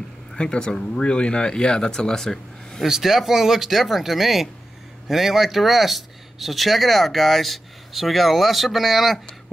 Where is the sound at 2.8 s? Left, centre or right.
Centre.